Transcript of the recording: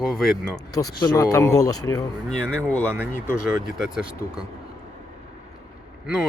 Видно. То спина там гола ж у нього. Ні, не гола, на ній теж одіта ця штука. Ну,